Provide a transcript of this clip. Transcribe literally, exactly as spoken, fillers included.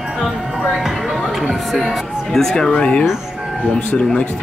twenty-six. This guy right here, who I'm sitting next to.